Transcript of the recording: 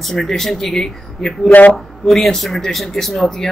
Instrumentation की गई, ये पूरी इंस्ट्रूमेंटेशन किस में होती है?